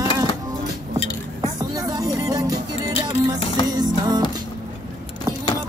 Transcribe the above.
As soon as I hit it, I can't get it out of my system. Even my